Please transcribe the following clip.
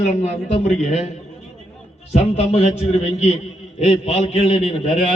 ನನ್ನ ಅಂತಮ್ಮರಿಗೆ ಸಣ್ಣ ತಮ್ಮಗೆ ಹಚ್ಚಿದ್ರಿ ಬೆಂಕಿ. ಏಯ್ ಪಾಲ್ ಕೇಳಲಿ ನೀನು ಬೇರೆ.